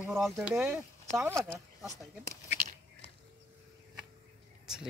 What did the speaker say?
Overall तेवढे चावला का असताय का?